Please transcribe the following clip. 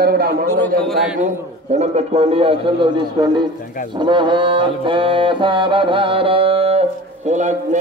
దండం పెట్టుకోండి, అక్షంతలు తీసుకోండి. సుముహూర్తే సావధాన సులగ్నే.